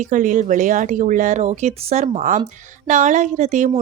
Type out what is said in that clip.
விளையாடியுள்ள Rohit Sharma 4300.